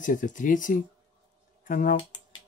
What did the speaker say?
Это третий канал.